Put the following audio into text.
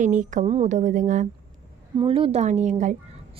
நீக்கவும் உதவுதுங்க. முழு தானியங்கள்.